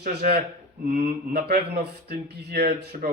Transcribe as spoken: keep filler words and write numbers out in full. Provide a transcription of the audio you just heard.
Że mm, na pewno w tym piwie trzeba.